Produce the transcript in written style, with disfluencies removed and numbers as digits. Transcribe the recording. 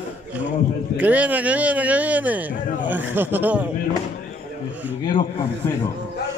¡Que viene, que viene, que viene! Primero, el jilguero campero.